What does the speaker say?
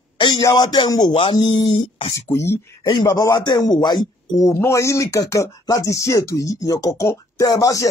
Ẹ̀yin ìyá wa tẹ́ ń wò wá ní àsìkò yìí, ẹ̀yin bàbá wa tẹ́ ń wò wá yìí, kò ná yín ní kankan láti ṣe ètò yìí. Ìyẹn kọ̀ọ̀kan tẹ́ ẹ bá ṣe.